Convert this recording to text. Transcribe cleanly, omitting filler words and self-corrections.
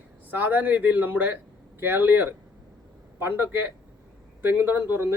സാധാരണ രീതിയിൽ നമ്മുടെ കേരളീയർ പണ്ടൊക്കെ തെങ്ങുംതോട്ടം തുറന്ന്.